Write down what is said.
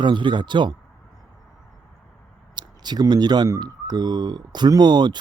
소리 같죠? 지금은 이러한 그 굶어.